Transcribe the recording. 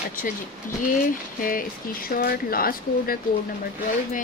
अच्छा जी, ये है इसकी shirt, last code है, कोड नंबर 12 है।